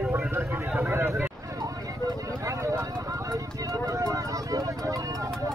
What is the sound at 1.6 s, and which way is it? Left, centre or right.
Vehicle, right.